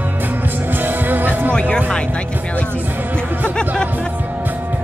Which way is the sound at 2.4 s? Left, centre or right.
Left.